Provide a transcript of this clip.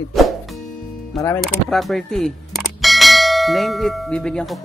Marami na pong property. Name it, bibigyan ko po.